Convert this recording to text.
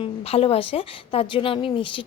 ভালোবাসে, তার জন্য আমি মিষ্টি।